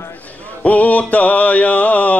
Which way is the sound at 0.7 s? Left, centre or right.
Left.